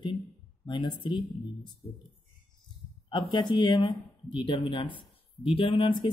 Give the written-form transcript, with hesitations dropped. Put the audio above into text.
15 -3 -14। अब क्या चाहिए हमें? डिटर्मिनेंट्स। डिटर्मिनेंट्स के।